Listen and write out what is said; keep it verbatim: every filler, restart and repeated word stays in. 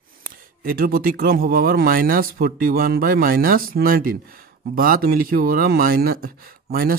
এইটোৰ প্ৰতিক্ৰম হ'ব আমাৰ minus forty one by minus nineteen বা তুমি লিখিব পাৰা মাইনাছ মাইনাছ।